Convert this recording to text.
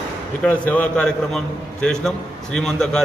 ఇక్కడ సేవా కార్యక్రమం చేసినాం. శ్రీమంత.